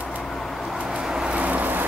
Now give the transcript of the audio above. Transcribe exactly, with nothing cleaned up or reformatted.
(no speech)